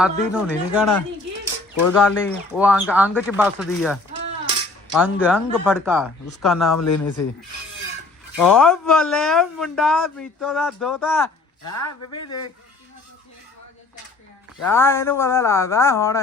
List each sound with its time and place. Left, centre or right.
0.0 s speech: centre
1.9 s speech: centre
6.7 s speech: left
8.4 s speech: centre
11.8 s speech: left
14.6 s speech: centre